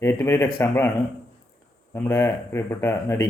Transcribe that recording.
ഏറ്റവും വലിയൊരു എക്സാമ്പിളാണ് നമ്മുടെ പ്രിയപ്പെട്ട നടി.